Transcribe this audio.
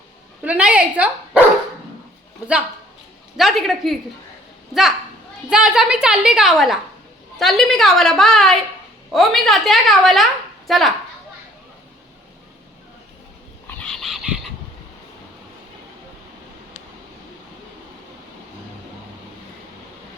तुला नाही यायचं? जा जा तिकडे फिर, जा जा जा. मी चालली गावाला, चालली मी गावाला. बाय. ओ, मी जाते हा गावाला. चला.